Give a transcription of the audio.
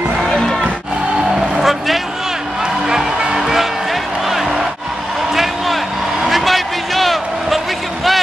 From day one, from day one, from day one, we might be young, but we can play.